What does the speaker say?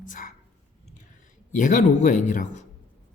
4. 얘가 로그 n이라고.